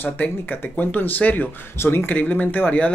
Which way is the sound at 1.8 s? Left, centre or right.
Left.